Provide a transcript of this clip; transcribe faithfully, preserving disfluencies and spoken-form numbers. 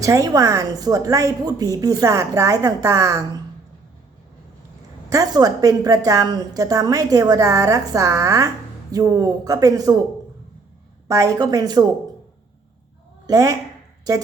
ใช้หว่านสวดไล่พูดผีปีศาจร้ายต่างๆ ถ้าสวดเป็นประจำจะทำให้เทวดารักษาอยู่ก็เป็นสุข ไปก็เป็นสุข และจะ